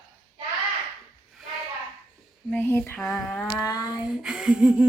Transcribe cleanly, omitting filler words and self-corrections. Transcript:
ไม่ให้ทาย